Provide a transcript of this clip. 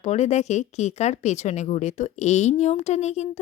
পরে দেখে কে কার পেছনে ঘুরে। তো এই নিয়মটা নিয়ে কিন্তু।